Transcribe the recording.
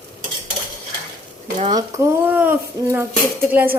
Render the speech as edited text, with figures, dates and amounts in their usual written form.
నాకు fifth class.